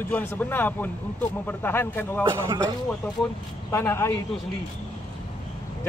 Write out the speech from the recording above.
Tujuan sebenar pun untuk mempertahankan orang-orang Melayu ataupun tanah air itu sendiri.